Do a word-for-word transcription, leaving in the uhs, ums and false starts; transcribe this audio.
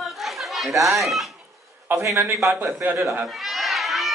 ไม่ได้ เอาเพลงนั้นมีบาสเปิดเสื้อด้วยเหรอครับ